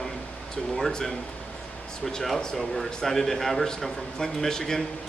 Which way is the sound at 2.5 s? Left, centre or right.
Centre.